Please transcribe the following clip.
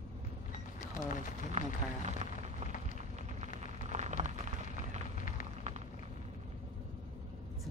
Totally could take my car out. Look how beautiful. It's